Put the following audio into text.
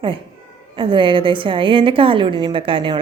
അത് ഏകദേശമായി. അതിന്റെ കാലൂടിനും വെക്കാനേ.